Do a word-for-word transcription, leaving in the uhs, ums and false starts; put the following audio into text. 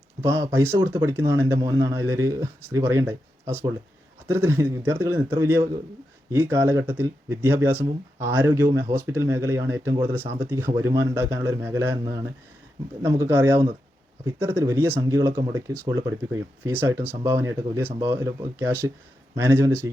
അപ്പോൾ ആ പൈസ കൊടുത്ത് പഠിക്കുന്നതാണ് എൻ്റെ മോനെന്നാണ് അതിലൊരു സ്ത്രീ പറയുണ്ടായി ആ സ്കൂളിൽ. അത്തരത്തിൽ വിദ്യാർത്ഥികളിൽ ഇത്ര വലിയ ഈ കാലഘട്ടത്തിൽ വിദ്യാഭ്യാസവും ആരോഗ്യവും ഹോസ്പിറ്റൽ മേഖലയാണ് ഏറ്റവും കൂടുതൽ സാമ്പത്തിക വരുമാനം ഉണ്ടാക്കാനുള്ള ഒരു മേഖല എന്നാണ് നമുക്കൊക്കെ അറിയാവുന്നത്. അപ്പോൾ ഇത്തരത്തിൽ വലിയ സംഖ്യകളൊക്കെ മുടക്കി സ്കൂളിൽ പഠിപ്പിക്കുകയും ഫീസായിട്ടും സംഭാവനയായിട്ടൊക്കെ വലിയ സംഭാവന ക്യാഷ് മാനേജ്മെൻറ്റ് സ്വീകരിക്കും.